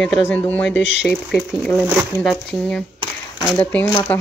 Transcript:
Trazendo uma e deixei, porque eu lembrei que ainda tinha. Ainda tem um macarrão.